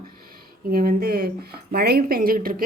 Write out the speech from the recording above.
இங்கே வந்து மழையும் பெஞ்சிக்கிட்டு இருக்கு.